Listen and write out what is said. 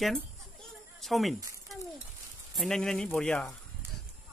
Chicken chowmein. नायनि नायनि बरिया।